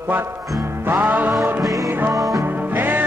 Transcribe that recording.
What followed me home.